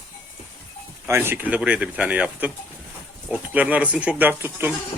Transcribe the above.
Aynı şekilde buraya da bir tane yaptım. Otlukların arasını çok dar tuttum.